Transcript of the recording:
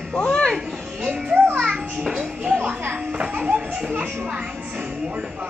Uy! It's two. I think this one.